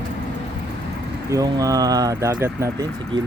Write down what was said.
Yung dagat natin sa gilid.